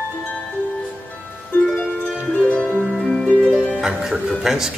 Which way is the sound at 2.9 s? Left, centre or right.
Centre.